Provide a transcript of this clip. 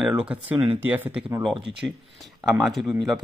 Nell'allocazione in ETF tecnologici, a maggio 2020.